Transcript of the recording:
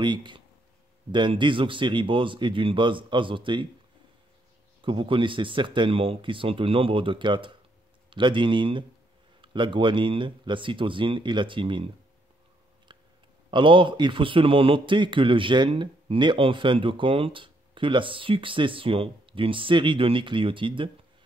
D'un désoxyribose et d'une base azotée que vous connaissez certainement, qui sont au nombre de 4, l'adénine, la guanine, la cytosine et la thymine. Alors, il faut seulement noter que le gène n'est en fin de compte que la succession d'une série de nucléotides.